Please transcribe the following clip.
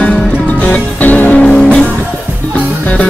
(no speech)